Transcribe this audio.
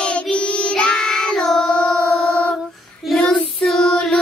बिरालो लुसु।